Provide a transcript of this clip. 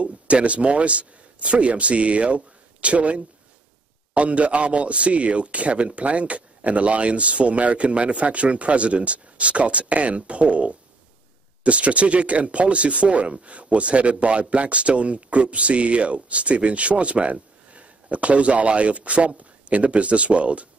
Dennis Morris, 3M CEO Chilling, Under Armour CEO Kevin Plank, and Alliance for American Manufacturing President Scott N. Paul. The Strategic and Policy Forum was headed by Blackstone Group CEO Stephen Schwarzman, a close ally of Trump in the business world.